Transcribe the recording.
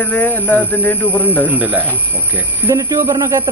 എല്ലാത്തിന്റെയും ട്യൂബർ ഉണ്ട്. ഉണ്ടല്ലേ? ഓക്കെ. ഇതിന് ട്യൂബറിനൊക്കെ എത്ര?